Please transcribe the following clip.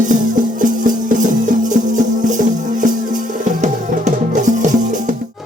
(no speech)